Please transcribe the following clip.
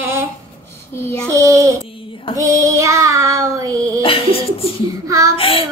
Happy. Happy.